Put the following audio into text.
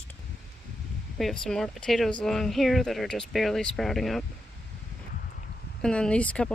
We have some more potatoes along here that are just barely sprouting up. And then these couple